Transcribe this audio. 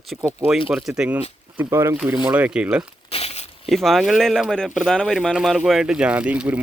കുറച്ച് കൊക്കോയും കുറച്ച് തെങ്ങും ഇപ്പോഴും കുരുമുളകൊക്കെ ഉള്ളത്. ഈ ഭാഗങ്ങളിലെല്ലാം പ്രധാന വരുമാന മാർഗമായിട്ട് ജാതിയും കുരുമുളകും.